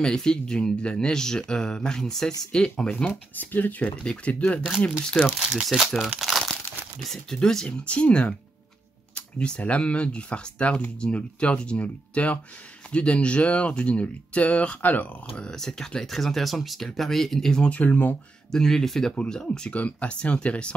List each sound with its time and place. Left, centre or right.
0.0 s speech: centre
3.3 s speech: left
4.0 s speech: centre
4.9 s speech: centre
5.7 s speech: centre
6.1 s crumpling: centre
7.0 s speech: centre
7.3 s speech: centre; by 15.0 s left
15.3 s speech: centre
17.6 s speech: left
18.5 s speech: centre
19.7 s speech: left